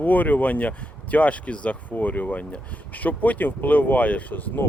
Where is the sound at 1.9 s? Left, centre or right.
Left.